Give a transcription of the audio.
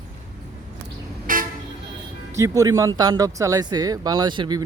কি পরিমাণ তাণ্ডব চালাইছে বাংলাদেশের বিভিন্ন।